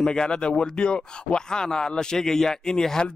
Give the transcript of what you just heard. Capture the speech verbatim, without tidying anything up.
Magaalada Waldiyo, waxaana la sheegayaa in hal.